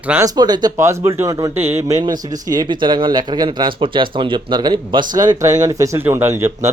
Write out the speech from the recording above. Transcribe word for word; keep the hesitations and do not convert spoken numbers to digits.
Transport అయితే possibility ఉన్నటువంటి main main సిటీస్కి AP, తెలంగాణలో ఎక్కడికైనా ట్రాన్స్పోర్ట్ చేస్తామని చెప్తున్నారు. కానీ బస్ కానీ ట్రైన్ కానీ ఫెసిలిటీ ఉండాలని చెప్తున్నారు.